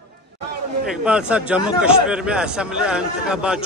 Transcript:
इकबाल साहब, जम्मू कश्मीर में असेंबली इंतखाबात।